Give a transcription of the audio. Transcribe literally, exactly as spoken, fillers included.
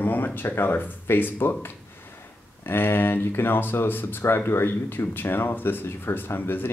A moment, check out our Facebook, and you can also subscribe to our YouTube channel if this is your first time visiting.